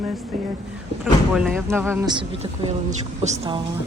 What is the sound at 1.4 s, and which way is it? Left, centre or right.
Speech, centre.